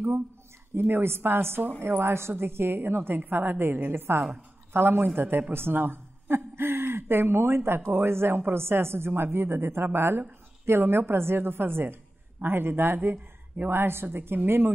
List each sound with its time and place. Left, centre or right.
0.7 s a woman's voice: right